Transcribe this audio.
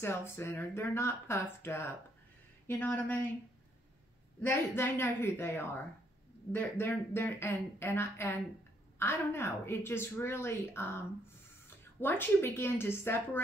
Self-centered. They're not puffed up. You know what I mean? They know who they are. And I don't know. It just really, once you begin to separate